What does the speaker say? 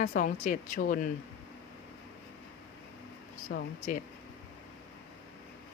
27ชน 27